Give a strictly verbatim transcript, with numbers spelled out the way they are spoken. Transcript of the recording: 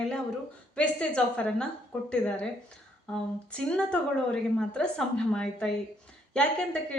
ಅವರು ವೇಸ್ಟೇಜ್ ಆಫರನ್ನು ಕೊಟ್ಟಿದ್ದಾರೆ. ಚಿನ್ನ ತಗೊಳ್ಳೋರಿಗೆ ಮಾತ್ರ ಸಂಭ್ರಮ ಆಯ್ತಾ. ಯಾಕೆ ಅಂತ ಕೇಳಿ.